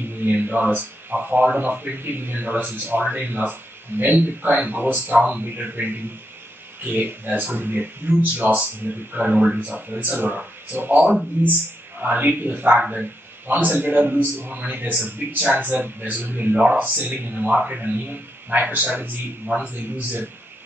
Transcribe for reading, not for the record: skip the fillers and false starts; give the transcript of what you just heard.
Million, a fall down of $20 million is already in loss. And when Bitcoin goes down below 20K, there's going to be a huge loss in the Bitcoin holdings of El Salvador. So all these lead to the fact that once El Salvador loses more money, there's a big chance that there's going to be a lot of selling in the market, and even MicroStrategy, once they lose their